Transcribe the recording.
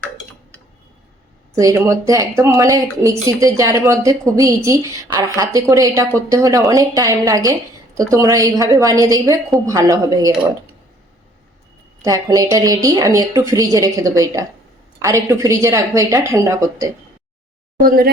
তো এর মধ্যে একদম মানে মিক্সিতে যার মধ্যে খুবই ইজি, আর হাতে করে এটা করতে হলে অনেক টাইম লাগে। তো তোমরা এইভাবে বানিয়ে দেখবে, খুব ভালো হবে এবার। তো এখন এটা রেডি, আমি একটু ফ্রিজে রেখে দেবো এটা, আর একটু ফ্রিজে রাখবো এটা ঠান্ডা করতে। বন্ধুরা।